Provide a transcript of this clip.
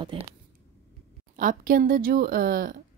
है। आपके अंदर जो